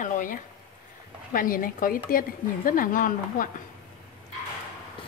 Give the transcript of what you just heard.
Rồi nhá. Các bạn nhìn này, có ít tiết này, nhìn rất là ngon đúng không ạ?